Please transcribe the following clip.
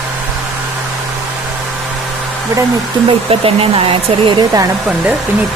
ഇവിടെ നിൽക്കുമ്പോൾ ഇപ്പം തന്നെ ചെറിയൊരു തണുപ്പുണ്ട്. പിന്നെ.